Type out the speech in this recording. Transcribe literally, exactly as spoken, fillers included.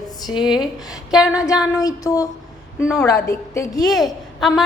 এসছে, কেননা জানোই তো নোড়া দেখতে গিয়ে আমার।